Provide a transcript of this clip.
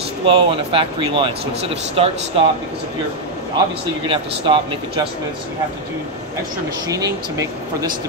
Flow on a factory line. So instead of start, stop, because if you're obviously you're gonna have to stop, make adjustments, you have to do extra machining to make for this to